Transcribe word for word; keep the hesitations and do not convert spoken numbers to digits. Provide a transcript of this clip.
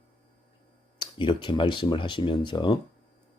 이렇게 말씀을 하시면서.